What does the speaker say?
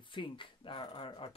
think are